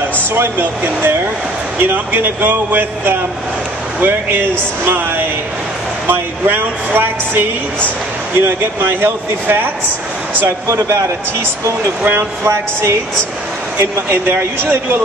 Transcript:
Soy milk in there. You know, I'm going to go with, where is my ground flax seeds? You know, I get my healthy fats. So I put about a teaspoon of ground flax seeds in there. I usually do a little.